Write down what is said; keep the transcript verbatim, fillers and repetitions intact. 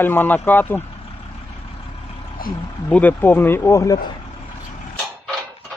Гальма накату. Буде повний огляд.